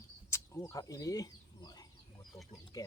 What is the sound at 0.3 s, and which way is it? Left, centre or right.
Bird, centre.